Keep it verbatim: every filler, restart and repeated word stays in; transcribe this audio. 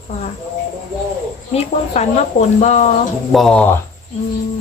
ว่ามีความฝันมาปนบ่ บ่ อืม